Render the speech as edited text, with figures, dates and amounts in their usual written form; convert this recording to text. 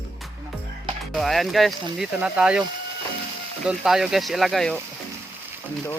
So ayan guys, nandito na tayo. Doon tayo guys ilagay oh. Doon.